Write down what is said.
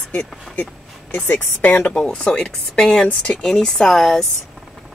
It is expandable, so it expands to any size.